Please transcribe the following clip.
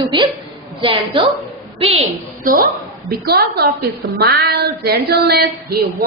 To his gentle pain. So, because of his mild gentleness, he